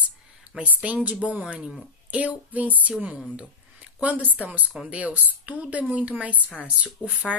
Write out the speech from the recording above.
Mas tem de bom ânimo, eu venci o mundo. Quando estamos com Deus, tudo é muito mais fácil. O fardo